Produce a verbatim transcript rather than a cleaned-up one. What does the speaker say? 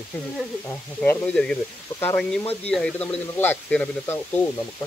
ആ, വേറെ ഒന്നും വിചാരിക്കരുത്. അപ്പൊ കറങ്ങി മതിയായിട്ട് നമ്മളിങ്ങനെ റിലാക്സ് ചെയ്യണം. പിന്നെ ത- തോന്നും നമുക്ക്.